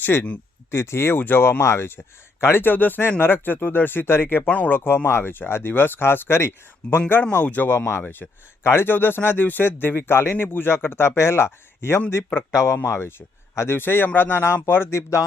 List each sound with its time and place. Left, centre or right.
0.0 s speech: left
0.7 s speech: left
2.4 s speech: left
4.4 s speech: left
4.7 s speech: left
6.8 s speech: centre
7.4 s speech: left
7.7 s speech: left
12.1 s speech: left
12.5 s speech: left